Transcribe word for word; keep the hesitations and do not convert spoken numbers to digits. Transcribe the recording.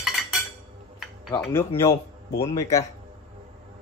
Gọng nước nhôm bốn mươi k.